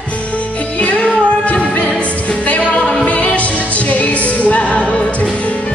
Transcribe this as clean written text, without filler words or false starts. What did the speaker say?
And you were convinced they were on a mission to chase you out.